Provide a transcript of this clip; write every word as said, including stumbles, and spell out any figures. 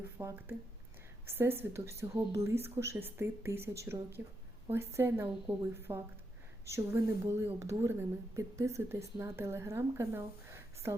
Факти. Всесвіту всього близько шести тисяч років. Ось це науковий факт. Щоб ви не були обдуреними, підписуйтесь на телеграм-канал.